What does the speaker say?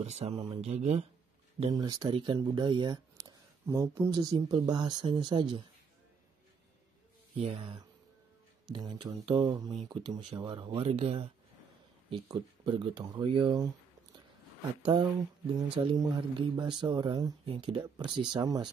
Bersama menjaga dan melestarikan budaya maupun sesimpel bahasanya saja. Ya, dengan contoh mengikuti musyawarah warga, ikut bergotong royong, atau dengan saling menghargai bahasa orang yang tidak persis sama.